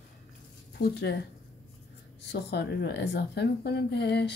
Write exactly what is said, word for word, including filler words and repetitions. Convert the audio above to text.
پودر سوخاری رو اضافه می‌کنیم بهش.